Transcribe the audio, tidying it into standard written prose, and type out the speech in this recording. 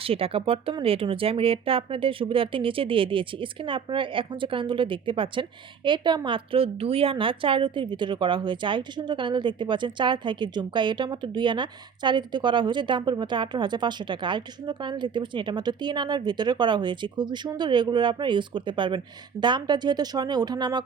টাকা বর্তমান রেট অনুযায়ী। আমি রেটটা আপনাদের সুবিধার্থে নিচে দিয়ে দিয়েছি। স্ক্রিনে আপনারা এখন যে কানের দুলটা দেখতে পাচ্ছেন, এটা মাত্র 2 আনা 4 রতির ভিতরে করা হয়েছে। আরেকটি সুন্দর কানের দুল দেখতে পাচ্ছেন, 4 থাকের ঝুমকা, এটা মাত্র 2 আনা 4 রতিতে করা হয়েছে, দাম পড়বে মাত্র 18,500 টাকা। আরেকটি সুন্দর কানের দুল দেখতে পাচ্ছেন, এটা মাত্র 3 আনার ভিতরে করা হয়েছে, খুবই সুন্দর, রেগুলার আপনারা ইউজ করতে পারবেন। দামটা যেহেতু স্বর্ণে ওঠানামা।